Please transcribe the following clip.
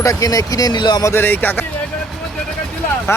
কিনে কিনে নিল আমাদের এই কাকা।